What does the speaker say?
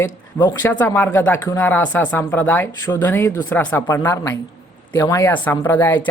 मोक्षाचा मार्ग दाखवणारा असा संप्रदाय शोधूनही दुसरा सापडणार नाही. तेव्हा या संप्रदायाच्या.